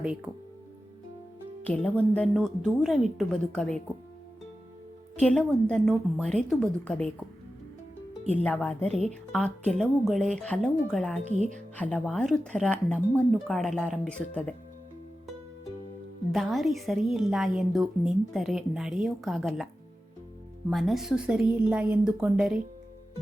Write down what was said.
ಬೇಕು. ಕೆಲವೊಂದನ್ನು ದೂರವಿಟ್ಟು ಬದುಕಬೇಕು, ಕೆಲವೊಂದನ್ನು ಮರೆತು ಬದುಕಬೇಕು. ಇಲ್ಲವಾದರೆ ಆ ಕೆಲವುಗಳೇ ಹಲವುಗಳಾಗಿ ಹಲವಾರು ಥರ ನಮ್ಮನ್ನು ಕಾಡಲಾರಂಭಿಸುತ್ತದೆ. ದಾರಿ ಸರಿಯಿಲ್ಲ ಎಂದು ನಿಂತರೆ ನಡೆಯೋಕ್ಕಾಗಲ್ಲ. ಮನಸ್ಸು ಸರಿಯಿಲ್ಲ ಎಂದುಕೊಂಡರೆ.